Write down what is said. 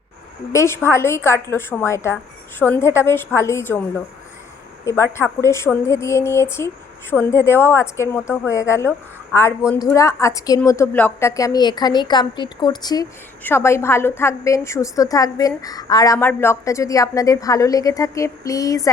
বেশ ভালোই কাটলো সময়টা, সন্ধেটা বেশ ভালোই জমলো। এবার ঠাকুরের সন্ধে দিয়ে নিয়েছি, সন্ধে দেওয়াও আজকের মতো হয়ে গেল। আর বন্ধুরা, আজকের মতো ব্লগটাকে আমি এখানেই কমপ্লিট করছি। সবাই ভালো থাকবেন, সুস্থ থাকবেন। আর আমার ব্লগটা যদি আপনাদের ভালো লেগে থাকে প্লিজ।